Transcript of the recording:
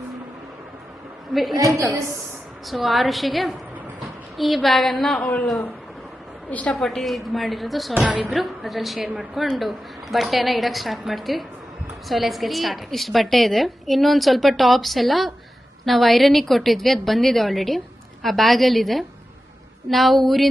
So ಆರುಷಿಗೆ ಈ ಬ್ಯಾಗನ್ನು ಅವಳು ಇಷ್ಟಪಟ್ಟು ಇದು ಮಾಡಿರೋದು. ಸೊ ನಾವಿಬ್ಬರು ಅದರಲ್ಲಿ ಶೇರ್ ಮಾಡಿಕೊಂಡು ಬಟ್ಟೆನ ಇಡೋಕ್ಕೆ ಸ್ಟಾರ್ಟ್ ಮಾಡ್ತೀವಿ. So let's get start. ಇಷ್ಟು ಬಟ್ಟೆ ಇದೆ. ಇನ್ನೊಂದು ಸ್ವಲ್ಪ ಟಾಪ್ಸ್ ಎಲ್ಲ ನಾವು ಐರನಿಗೆ ಕೊಟ್ಟಿದ್ವಿ, ಅದು ಬಂದಿದೆ ಆಲ್ರೆಡಿ, ಆ ಬ್ಯಾಗಲ್ಲಿದೆ. ನಾವು ಊರಿಂದ.